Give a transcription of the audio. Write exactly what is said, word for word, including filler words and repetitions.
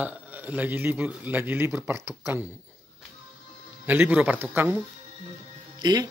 Lagi libur, lagi libur partukangmu. Nah, libur partukangmu? Eh?